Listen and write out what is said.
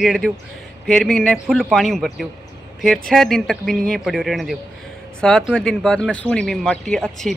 रेड़ दो, फिर भी इन्हें फुल पानी भर दो, फिर 6 दिन तक भी नहीं पड़ो रहने दो। 7वें दिन बाद में सोहनी में माटी अच्छी।